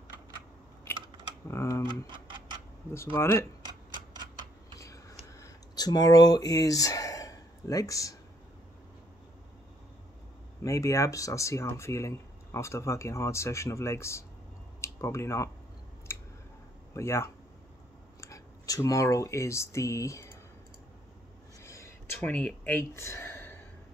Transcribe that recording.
That's about it. Tomorrow is legs. Maybe abs. I'll see how I'm feeling after a fucking hard session of legs. Probably not. But yeah. Tomorrow is the 28th.